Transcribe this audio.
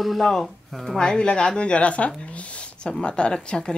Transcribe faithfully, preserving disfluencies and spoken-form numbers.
रुलाओ, तुम्हारे भी लगा दूं जरा सा, सब माता रक्षा करें।